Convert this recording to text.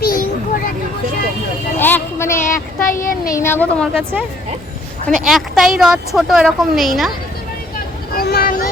Pink ঘোড়াটা বসে আছে। এক মানে একটা ইয়ে নেই না গো তোমার কাছে? মানে একটাই রথ ছোট এরকম নেই না? ও মা, আমি।